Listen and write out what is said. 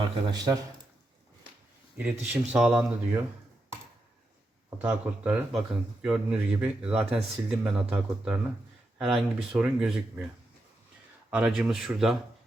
Arkadaşlar, iletişim sağlandı diyor. Hata kodları. Bakın, gördüğünüz gibi zaten sildim ben hata kodlarını. Herhangi bir sorun gözükmüyor. Aracımız şurada.